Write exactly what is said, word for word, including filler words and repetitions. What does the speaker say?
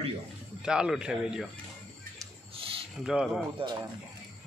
ચાલુ જ છે વિડીયો. જો તો. ઉતારાય.